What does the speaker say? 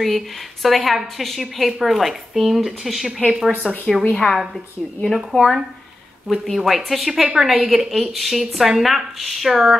So they have tissue paper, like themed tissue paper. So here we have the cute unicorn with the white tissue paper. Now you get 8 sheets, so I'm not sure